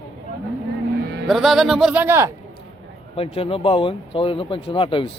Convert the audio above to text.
जरा दादा, नंबर सांगा. 9552949528.